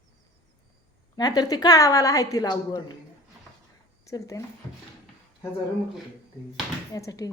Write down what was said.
नाहीतर ती काळावाला आहे, ती लाव बोर्ड. चलते ना? ह्याचा रिमोट कुठे ते? याचा.